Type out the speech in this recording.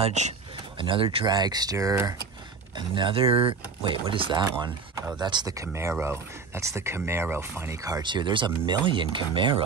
Another dragster, another, wait, what is that one? Oh, that's the Camaro. That's the Camaro funny car too. There's a million Camaros.